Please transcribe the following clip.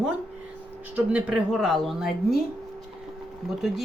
Вогонь, щоб не пригорало на дні, бо тоді.